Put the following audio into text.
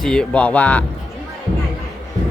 สิบอกว่า